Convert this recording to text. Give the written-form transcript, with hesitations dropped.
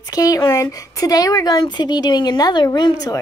It's Caitlin. Today we're going to be doing another room tour.